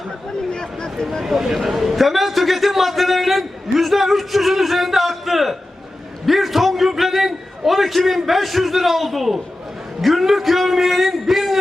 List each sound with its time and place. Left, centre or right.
0.5 s speech: centre
1.2 s a man's voice: centre